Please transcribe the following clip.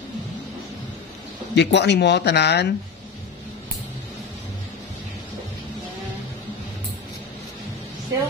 Gikuha nimo tanan. Still.